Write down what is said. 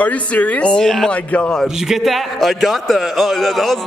Are you serious? Oh my God. Did you get that? I got that. Oh, that was